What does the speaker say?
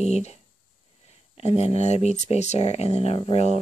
And then another bead spacer, and then a real